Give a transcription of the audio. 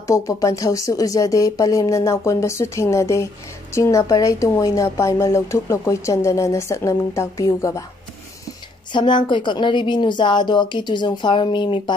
ꯑꯄꯣꯛꯄ ꯄꯟꯊꯧꯁꯨ ꯎꯖꯗꯦ, ꯄꯂꯦꯝꯅ ꯅꯥꯎꯀꯣꯟꯕꯁꯨ ꯊꯦꯡꯅꯗꯦ, ꯆꯤꯡꯅ ꯄꯔꯩ ꯇꯨꯡꯑꯣꯏꯅ ꯄꯥꯏꯃ ꯂꯧꯊꯨꯛ ꯂꯧꯀꯣꯏ ꯆꯟꯗꯅ ꯅꯁꯛ ꯅꯃꯤꯡ ꯇꯥꯛꯄꯤꯌꯨꯒꯕ꯫ ꯁꯝꯂꯥꯡ ꯀꯣꯏ ꯀꯛꯅꯔꯤꯕꯤ ꯅꯨꯖꯥ ꯑꯗꯣ ꯑꯀꯤ ꯇꯨꯖꯨꯡ ꯐꯥꯎꯔꯝꯃꯤ ꯃꯤꯄꯥꯏ꯫